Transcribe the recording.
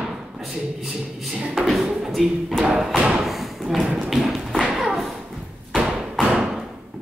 A shaky, shaky, shake. A deep breath.